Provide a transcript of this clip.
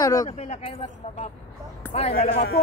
Được. Này là.